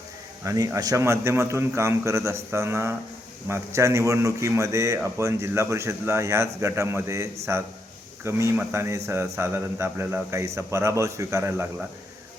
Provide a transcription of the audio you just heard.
आणि अशा माध्यमातून काम करत असताना मागच्या निवडणुकीमध्ये आपण जिल्हा परिषदला ह्याच गटामध्ये कमी मताने साधारणतः आपल्याला काहीसा पराभव स्वीकारायला लागला.